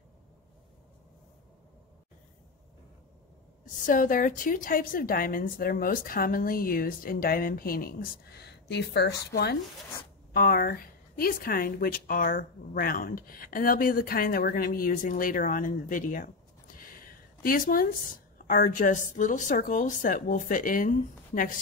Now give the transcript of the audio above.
So there are two types of diamonds that are most commonly used in diamond paintings. The first one are these kind, which are round, and they'll be the kind that we're going to be using later on in the video. These ones are just little circles that will fit in next